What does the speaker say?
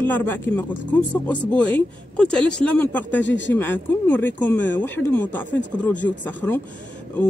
الأربعاء كما قلت لكم سوق أسبوعي، قلت علاش لا ما نبارطاجيهش معكم نوريكم واحد الموطع فين تقدروا تجيو تسخروا.